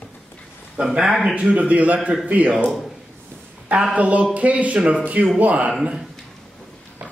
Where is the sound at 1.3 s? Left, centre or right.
Right.